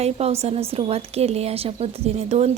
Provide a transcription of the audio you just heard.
काही पावसानं सुरुवात केली अशा पद्धतीने 2.